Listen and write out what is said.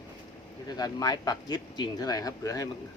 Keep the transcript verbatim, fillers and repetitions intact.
นี่คือการไม้ปักยึดกิ่งเท่าไหร่ครับเผื่อให้มัน